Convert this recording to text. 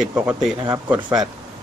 ติดปกตินะครับ กดแฟลช